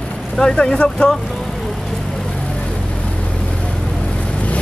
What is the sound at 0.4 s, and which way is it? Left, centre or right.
Speech, centre.